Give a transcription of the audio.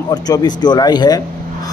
और 24 जुलाई है।